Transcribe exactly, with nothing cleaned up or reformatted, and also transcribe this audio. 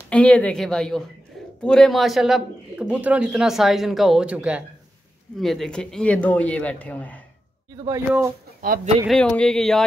ये देखें भाइयों, पूरे माशाल्लाह कबूतरों जितना साइज़ इनका हो चुका है। ये देखें, ये दो ये बैठे हुए हैं। तो भाइयों, आप देख रहे होंगे कि यार।